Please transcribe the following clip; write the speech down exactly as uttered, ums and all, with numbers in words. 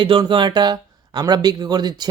এই ড্রোন ক্যামেরাটা আমরা বিক্রি করে দিচ্ছি।